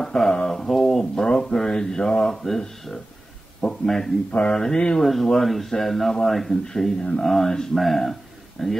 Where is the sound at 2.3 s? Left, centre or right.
Centre.